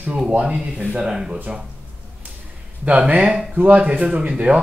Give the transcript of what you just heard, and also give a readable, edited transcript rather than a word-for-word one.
주 원인이 된다라는 거죠. 그 다음에 그와 대조적인데요.